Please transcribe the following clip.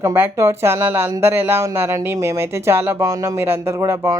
Welcome back to our channel. అందరు ఎలా ఉన్నారండి? మేమైతే చాలా బాగున్నాం. మీరు అందరు కూడా.